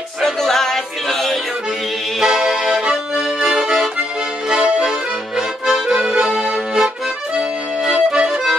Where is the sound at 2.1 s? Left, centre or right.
Centre.